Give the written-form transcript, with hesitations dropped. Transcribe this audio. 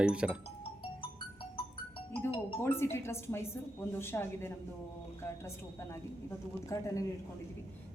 ಈ ವಿಚಾರ. ಇದು gold city trust Mysuru. ಒಂದು ವರ್ಷ ಆಗಿದೆ ನಮ್ಮದು ಟ್ರಸ್ಟ್ ಓಪನ್ ಆಗಿ. ಇವತ್ತು ಉದ್ಘಾಟನೆ ಇಟ್ಕೊಂಡಿದ್ದೀವಿ.